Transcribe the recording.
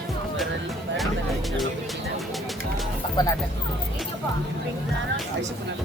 Takpan natin. Ayusin po natin.